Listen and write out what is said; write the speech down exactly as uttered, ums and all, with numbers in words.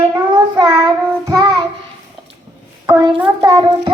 કોઈનું સારું થાય, કોઈનું સારું.